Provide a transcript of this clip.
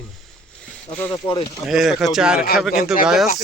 আচ্ছা আচ্ছা পরে। এই দেখো চার খাবে কিন্তু গাছ।